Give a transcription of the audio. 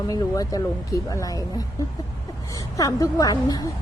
ไม่รู้ว่าจะลงคลิปอะไรนะ ทำทุกวัน